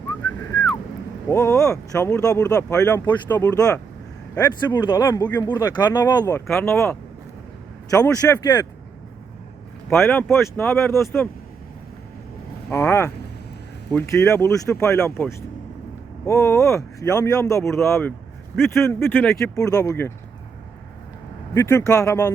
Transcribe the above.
Oo, Çamur da burada, Paylan Poş da burada. Hepsi burada lan. Bugün burada karnaval var, karnaval. Çamur Şevket. Paylan Poş, ne haber dostum? Aha. Hulki ile buluştu Paylan Poş. Oo, Yam Yam da burada abi. Bütün ekip burada bugün. Bütün kahraman.